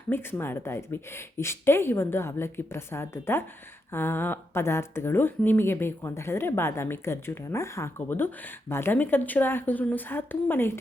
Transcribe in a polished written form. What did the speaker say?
Mix ಮಾಡ್ತಾಯಿದ್ವಿ. ಇಷ್ಟೇ ಈ ಒಂದು ಅವಲಕ್ಕಿ ಪ್ರಸಾದದ ಪದಾರ್ಥಗಳು. ನಿಮಗೆ ಬೇಕು ಅಂತ ಹೇಳಿದ್ರೆ ಬಾದಾಮಿ ಖರ್ಜೂರನ ಹಾಕೋಬೋದು. ಬಾದಾಮಿ ಖರ್ಜೂರ ಹಾಕಿದ್ರೂ ಸಹ ತುಂಬಾ.